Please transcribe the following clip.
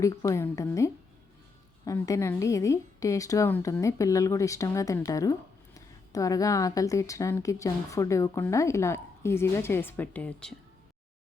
ఉడికిపోయి ఉంటుంది. అంతేనండి, ఇది టేస్ట్గా ఉంటుంది, పిల్లలు కూడా ఇష్టంగా తింటారు. త్వరగా ఆకలి తీర్చడానికి జంక్ ఫుడ్ ఇవ్వకుండా ఇలా ఈజీగా చేసి పెట్టేయచ్చు.